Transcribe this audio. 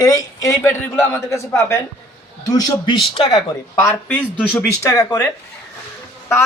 এই ব্যাটারিগুলো আমাদের কাছে পাবেন 220 টাকা করে পার পিস, 220 টাকা করে।